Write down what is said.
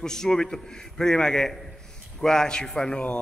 Subito, prima che qua ci fanno.